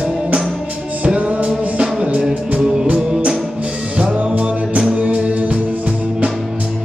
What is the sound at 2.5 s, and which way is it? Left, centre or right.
Music, right.